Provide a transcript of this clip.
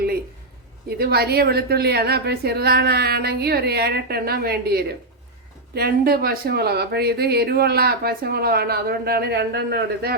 ഇത് വലിയ വെളുത്തുള്ളിയാണ്. അപ്പോൾ ചെറുതാണെങ്കിൽ ഒരു 7-8 എണ്ണം വേണ്ടി വരും. 2 പച്ചമുളക്. അപ്പോൾ ഇത് എരിവുള്ള പച്ചമുളകാണ്, അതുകൊണ്ടാണ് 2 എണ്ണം എടുത്തത്.